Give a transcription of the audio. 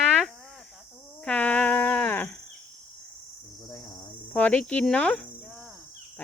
ค่ะ พอได้กินเนาะ